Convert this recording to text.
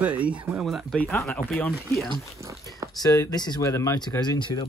be, where will that be? Ah, that'll be on here. So this is where the motor goes into. There'll